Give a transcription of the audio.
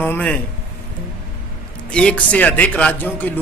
में एक से अधिक राज्यों के।